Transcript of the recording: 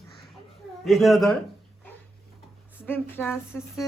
Deli adam. Siz benim prensesim.